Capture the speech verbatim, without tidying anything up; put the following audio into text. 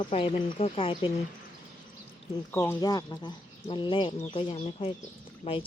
ไปมันก็กลายเป็น กองยากนะคะ วันแรกมันก็ยังไม่ค่อยใบ